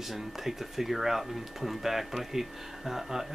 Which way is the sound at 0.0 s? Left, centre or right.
Centre.